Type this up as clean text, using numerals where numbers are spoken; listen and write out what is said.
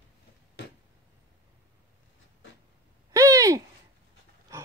Hey!